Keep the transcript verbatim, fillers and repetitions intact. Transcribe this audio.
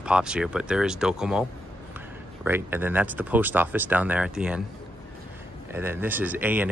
Pops here, but there is Docomo, right? And then that's the post office down there at the end. And then this is A and